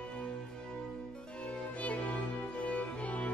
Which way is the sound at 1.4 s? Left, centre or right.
Left.